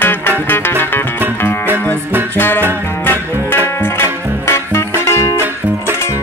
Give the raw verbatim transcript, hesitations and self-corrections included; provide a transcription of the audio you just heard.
Que no escuchara mi voz.